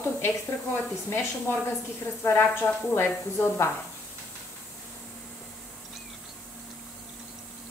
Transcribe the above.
Ekstrahovati smešom organskih rastvarača u levku za odvajanje.